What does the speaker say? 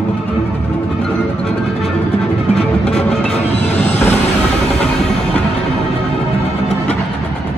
(no speech)